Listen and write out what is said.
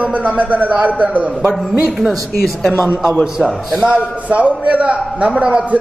മുമ്പിൽ നമ്മെ തന്നെ താഴ്ത്തേണ്ടതുണ്ട്. But meekness is among ourselves. എന്നാൽ സൗമ്യത നമ്മുടെ മധ്യത്തിൽ.